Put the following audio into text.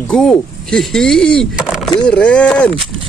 Go. Hihi, keren.